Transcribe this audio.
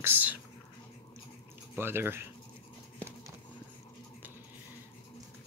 Butter.